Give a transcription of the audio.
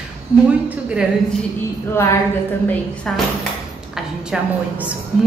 Muito grande e larga também, sabe? A gente amou isso.